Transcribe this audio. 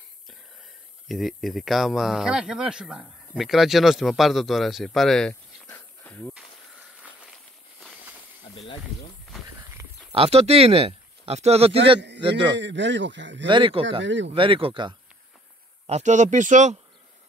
Ειδικά άμα. Μικρά και νόστιμα. Μικρά και νόστιμα, πάρ' το τώρα εσύ. Πάρε. Αμπελάκι εδώ. Αυτό τι είναι; Αυτό εδώ τι δέντρο; Είναι βερίκοκα. Βερίκοκα. Βερίκοκα. Αυτό εδώ πίσω;